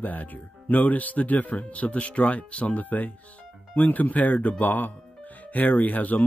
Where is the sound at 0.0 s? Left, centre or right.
Left.